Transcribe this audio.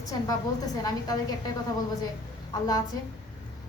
বা বলতেছেন, আমি তাদেরকে একটাই কথা বলবো যে আল্লাহ আছে।